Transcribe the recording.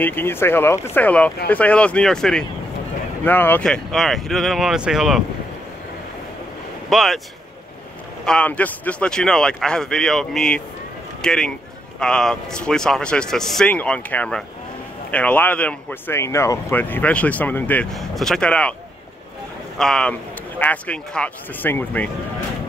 Can you say hello? Just say hello. No. Just say hello to New York City. No? Okay. All right. He doesn't want to say hello. But just let you know, like, I have a video of me getting police officers to sing on camera. And a lot of them were saying no, but eventually some of them did. So check that out. Asking cops to sing with me.